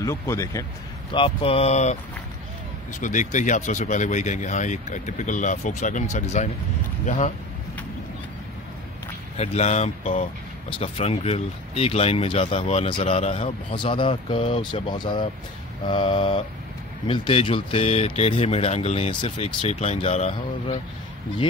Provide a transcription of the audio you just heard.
Look को देखें तो आप इसको देखते ही आप सबसे पहले वही कहेंगे हाँ, एक टिपिकल फोक्सवैगन सा डिज़ाइन है, जहाँ हेडलैम्प और उसका फ्रंट ग्रिल एक लाइन में जाता हुआ नज़र आ रहा है और बहुत ज़्यादा कर्व्स या बहुत ज़्यादा मिलते जुलते टेढ़े मेढ़े एंगल नहीं है, सिर्फ एक स्ट्रेट लाइन जा रहा है। और ये